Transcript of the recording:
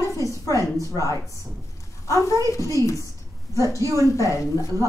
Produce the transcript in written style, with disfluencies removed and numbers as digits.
One of his friends writes, "I'm very pleased that you and Ben